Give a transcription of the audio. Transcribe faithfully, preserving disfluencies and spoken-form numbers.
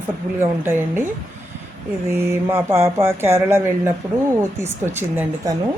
కంఫర్టబుల్గా ఉంటాయండి. ఇది మా పాప కేరళ వెళ్ళినప్పుడు తీసుకొచ్చిందండి తను.